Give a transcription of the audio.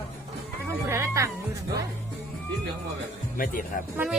เป็นของผู้ใดได้ตั้งอยู่นั่นเด้อ ไม่ติดครับ มันมี